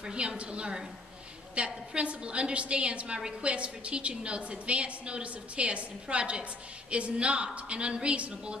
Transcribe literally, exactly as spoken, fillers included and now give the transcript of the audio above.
For him to learn. That the principal understands my request for teaching notes, advance notice of tests and projects is not an unreasonable.